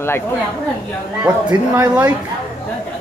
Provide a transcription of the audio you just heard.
Like? What didn't I like?